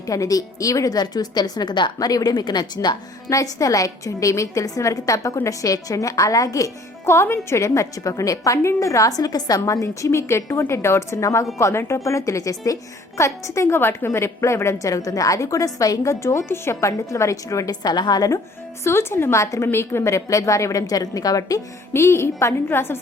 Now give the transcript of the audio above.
అనేది ఈ వీడియో ద్వారా చూసి తెలుసును కదా. మరి ఈ వీడియో మీకు నచ్చిందా? నచ్చితే లైక్ చేయండి, మీకు తెలిసిన వారికి తప్పకుండా షేర్ చేయండి, అలాగే కామెంట్ చేయడం మర్చిపోకండి. 12 రాసులకు సంబంధించి మీకు ఎటువంటి డౌట్స్ ఉన్నా మాకు కామెంట్ రూపంలో తెలియజేస్తే ఖచ్చితంగా వాటికి మేము రిప్లై ఇవ్వడం జరుగుతుంది. అది కూడా స్వయంగా జ్యోతిష్య పండితుల వారు ఇచ్చినటువంటి సలహాలను, సూచనలు మాత్రమే మీకు మేము రిప్లై ద్వారా ఇవ్వడం జరుగుతుంది. కాబట్టి మీ ఈ 12 రాసులకు